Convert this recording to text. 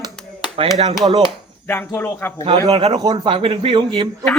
ไปให้ดังทั่วโลก ดังทั่วโลกครับผม ข่าวด่วนครับทุกคนฝากไปถึงพี่อุ้งอิม